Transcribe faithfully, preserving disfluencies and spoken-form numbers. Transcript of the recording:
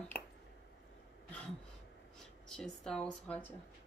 Co się stało, słuchajcie.